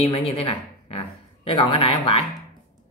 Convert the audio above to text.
Nó như thế này. Thế còn cái này không phải.